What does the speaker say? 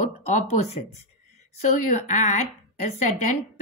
Opposites. So you add a certain